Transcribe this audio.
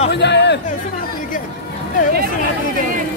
Hey,